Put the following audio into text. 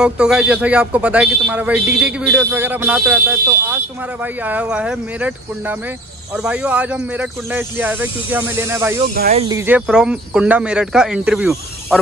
तो गाइस जैसा कि आपको पता है कि तुम्हारा भाई डीजे की वीडियोस वगैरह बनाता रहता है, तो आज तुम्हारा भाई आया हुआ है मेरठ कुंडा में। और भाइयों आज हम मेरठ कुंडा इसलिए आए हुए क्योंकि हमें लेना है भाइयों घायल डीजे फ्रॉम कुंडा मेरठ का इंटरव्यू। और।